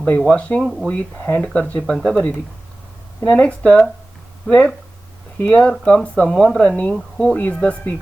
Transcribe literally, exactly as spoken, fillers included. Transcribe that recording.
By washing with handkerchief ಅಂತ ಬರೀರಿ. ಇನ್ನು next, where "Here comes someone running." Who is the speaker?